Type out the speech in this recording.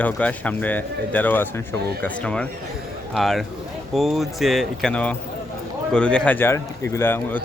হোক, সামনে যারাও আছেন সব কাস্টমার। আর ও যে এখানে গরু দেখা যার, এগুলা মূলত।